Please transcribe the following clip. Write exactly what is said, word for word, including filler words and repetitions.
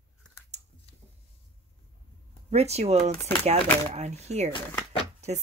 ritual together on here to